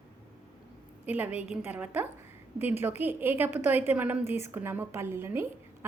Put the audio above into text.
ఇలా వేగిన తర్వాత దీంట్లోకి ఏ కప్పుతో అయితే మనం తీసుకున్నామో పల్లీలని.